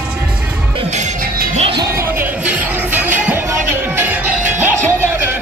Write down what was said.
Mash over there. Over there. Mash over there.